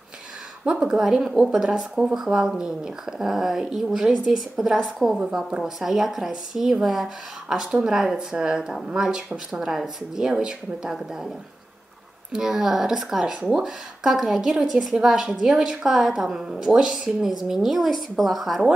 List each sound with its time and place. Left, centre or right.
0.7 s a woman's voice: centre
5.1 s a woman's voice: centre
5.6 s a woman's voice: centre